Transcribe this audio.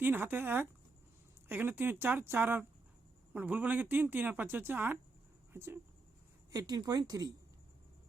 3 হাতে 1, এখানে 3 4, 4 আর মানে ভুল বলে 3, 3 আর 5 হচ্ছে 8, হচ্ছে 18.3।